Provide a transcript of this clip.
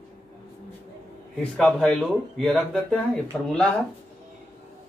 इसका वैल्यू ये रख देते हैं, ये फॉर्मूला है।